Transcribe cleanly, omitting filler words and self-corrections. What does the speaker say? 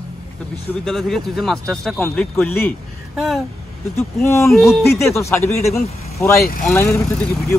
তো বিশ্ববিদ্যালয় থেকে তুই যে মাস্টার্সটা কমপ্লিট করলি, হ্যাঁ, তো তুই কোন বুদ্ধিতে তোর সার্টিফিকেট এখন পড়াই অনলাইনের ভিতরে তুই ভিডিও?